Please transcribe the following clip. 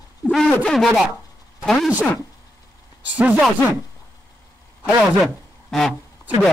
由于中国的统一性、时效性，还有是这个。